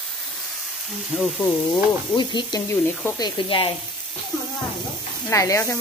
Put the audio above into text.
โอ้โห อุ้ยพริกยังอยู่ในครกเลยคุณยาย มันหลายแล้ว หลายแล้วใช่ไหม